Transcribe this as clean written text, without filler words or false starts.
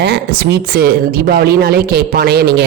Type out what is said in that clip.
Sweets தீபாவளினாலே கேட்பானே நீங்கள்.